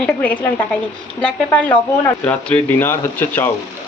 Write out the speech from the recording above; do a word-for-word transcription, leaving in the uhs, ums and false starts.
এটা ঘুরে গেছিলাম, আমি তাকাইনি। ব্ল্যাক পেপার, লবণ। রাত্রে ডিনার হচ্ছে চাউ।